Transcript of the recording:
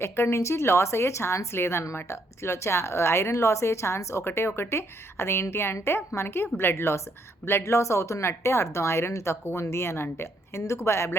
ఎక్కడి నుంచి లాస్ అయ్యే ఛాన్స్ లేదనమాట. ఐరన్ లాస్ అయ్యే ఛాన్స్ ఒకటే ఒకటి, అదేంటి అంటే మనకి blood loss. Blood loss అవుతున్నట్టే అర్థం ఐరన్ తక్కువ ఉంది అని అంటే. ఎందుకు?